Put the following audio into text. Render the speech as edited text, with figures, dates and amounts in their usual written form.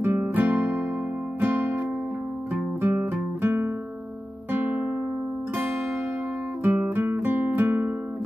(no speech)